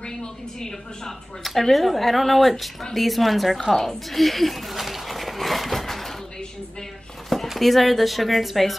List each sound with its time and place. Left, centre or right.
0.0 s a woman's voice: centre
1.4 s speech: centre
4.1 s a sound: centre
7.2 s speech: centre